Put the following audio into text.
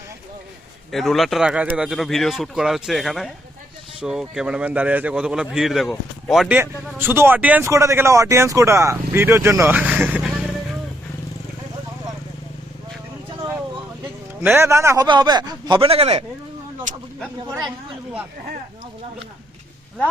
এই রোলারটা রাখা আছে, তার জন্য ভিডিও শুট করা হচ্ছে এখানে। সো ক্যামেরাম্যান দাঁড়িয়ে আছে, কতগুলো ভিড় দেখো। অডিয়েন্স, শুধু অডিয়েন্স কোটা দেখলে, অডিয়েন্স কোটা ভিডিওর জন্য। না না না, হবে হবে হবে না কেন?